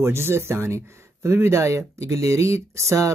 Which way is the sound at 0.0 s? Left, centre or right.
Right.